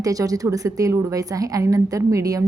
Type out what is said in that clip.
त्याच्यावरती थोडंसं तेल उडवायचं आहे आणि नंतर मीडियम.